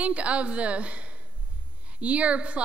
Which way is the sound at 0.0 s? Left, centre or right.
Right.